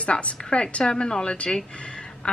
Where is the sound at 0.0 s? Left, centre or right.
Left.